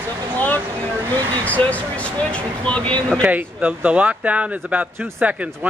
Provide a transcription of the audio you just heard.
Up and locked. I'm going to remove the accessory switch and plug in the Okay, the lockdown is about 2 seconds.